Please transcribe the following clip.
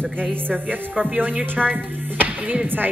Okay, so if you have Scorpio in your chart, you need to tie